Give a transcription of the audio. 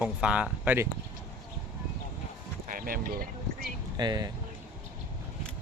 หงฟ้าไปดิ ถ่ายแม่มึงดู เออ